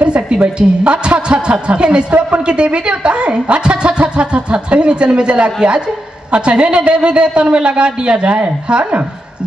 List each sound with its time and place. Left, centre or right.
0.0 s a woman's voice: right